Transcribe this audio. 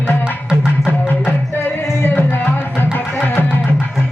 Letter எழுத ஆசைப்பட்டேன்.